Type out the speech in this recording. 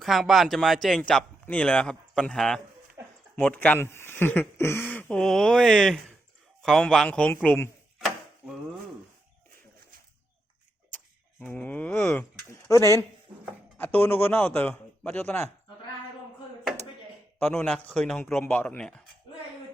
ข้างบ้านจะมาแจ้งจับนี่แหละครับ ปัญหา หมดกัน โอ้ย ความหวังของกลุ่ม เออ เออเนน อาตูนูโกเน่าเตอบัดยศนะ ตอนนู้นนะเคยในห้องกรมบอรถเนี่ย